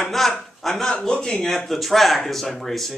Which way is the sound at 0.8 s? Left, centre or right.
Centre.